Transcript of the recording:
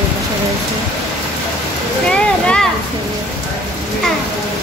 পাশে রয়েছে।